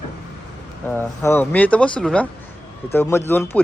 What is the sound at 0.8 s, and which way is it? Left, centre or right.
Speech, centre.